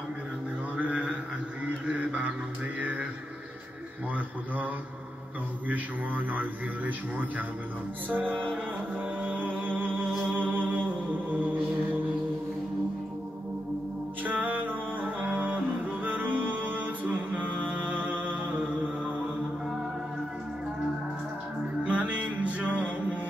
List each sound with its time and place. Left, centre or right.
0.7 s a sound: right
5.7 s a man's voice: right
8.1 s music: right
14.2 s music: right
18.2 s mantra: right
21.8 s music: right